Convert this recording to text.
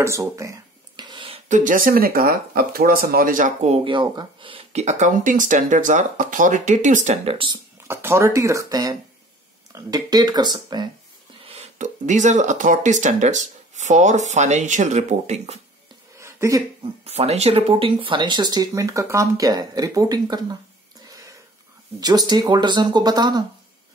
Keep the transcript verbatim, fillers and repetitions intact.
होते हैं। तो जैसे मैंने कहा, अब थोड़ा सा नॉलेज आपको हो गया होगा कि accounting standards are authoritative standards, authority रखते हैं, डिक्टेट कर सकते हैं। तो these are authority standards for financial reporting. देखिए, financial reporting, financial statement का काम क्या है? रिपोर्टिंग करना, जो स्टेक होल्डर्स हैं उनको बताना।